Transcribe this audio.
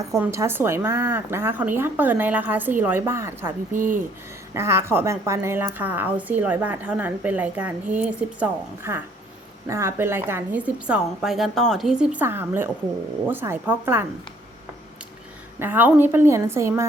คมชัดสวยมากนะคะ ขออนุญาตเปิดในราคา 400 บาทค่ะพี่ๆนะคะ ขอแบ่งปันในราคาเอา 400 บาทเท่านั้นเป็นรายการที่ 12 ค่ะ นะคะ เป็นรายการที่ 12 ไปกันต่อที่ 13 เลย โอ้โห สายพ่อกลั่น นะคะองค์นี้เป็นเหรียญเสมา